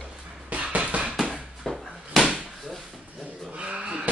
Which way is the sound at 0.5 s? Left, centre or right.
Right.